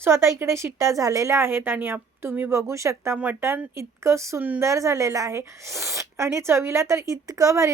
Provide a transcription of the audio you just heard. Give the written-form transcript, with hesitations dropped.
So आता इकडे शिट्ट्या झालेल्या आहेत आणि तुम्ही बघू शकता मटण इतकं सुंदर झालेलं आहे आणि चवीला तर इतकं भारी.